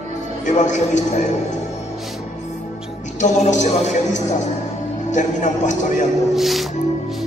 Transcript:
Evangelista era. Y todos los evangelistas terminan pastoreando.